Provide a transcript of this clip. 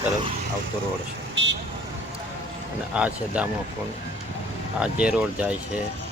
તરફ આવતો રોડ છે અને આ છે દામોકુંડ. આ જે રોડ જાય છે.